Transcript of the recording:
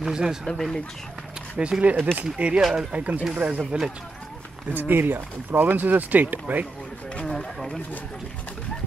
This is the village. Basically, this area I consider as a village. It's area. Province is a state, right? Province is a state.